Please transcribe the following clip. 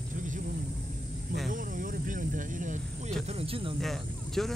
저기 지금 뭐 예. 요래 비는데 이래 위에 들은 짓는 예. 저런.